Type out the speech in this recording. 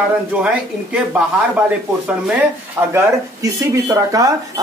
कारण जो है इनके बाहर वाले पोर्शन में अगर किसी भी तरह का